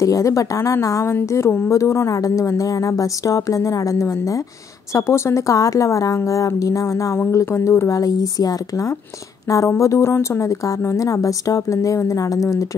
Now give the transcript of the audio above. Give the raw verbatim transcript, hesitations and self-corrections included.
தெரியாது. பட் ஆனால் நான் வந்து ரொம்ப தூரம் நடந்து வந்தேன். ஏன்னா பஸ் ஸ்டாப்லேருந்து நடந்து வந்தேன். சப்போஸ் வந்து காரில் வராங்க அப்படின்னா வந்து அவங்களுக்கு வந்து ஒரு வேளை ஈஸியாக இருக்கலாம். நான் ரொம்ப தூரம்னு சொன்னதுக்கு காரணம் வந்து நான் பஸ் ஸ்டாப்லேருந்தே வந்து நடந்து வந்துட்டு.